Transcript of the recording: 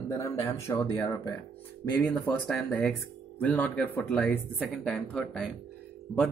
Then I'm damn sure they are a pair. Maybe in the first time the eggs will not get fertilized, the second time, third time, but